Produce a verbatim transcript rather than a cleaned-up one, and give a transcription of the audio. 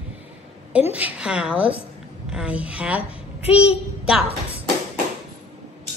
In my house, I have three dogs.